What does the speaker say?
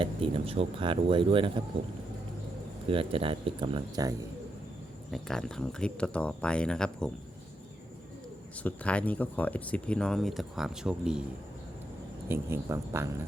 ตีนำโชคพารวยด้วยนะครับผม เพื่อจะได้เป็นกำลังใจ ในการทำคลิปต่อๆไปนะครับผม สุดท้ายนี้ก็ขอ FC พี่น้องมีแต่ความโชคดี เฮงๆ ปังๆนะ